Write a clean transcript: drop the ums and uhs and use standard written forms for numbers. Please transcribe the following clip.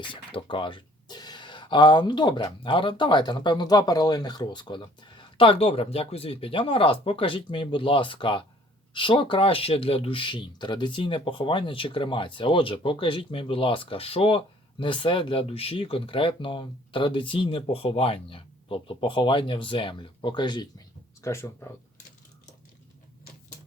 Як то кажуть. Ну добре, давайте, напевно, два паралельних розклади. Так, добре, дякую за відповідь. А ну гаразд, покажіть мені, будь ласка, що краще для душі? Традиційне поховання чи кремація? Отже, покажіть мені, будь ласка, що несе для душі конкретно традиційне поховання, тобто поховання в землю. Покажіть мені. Скажу вам правду.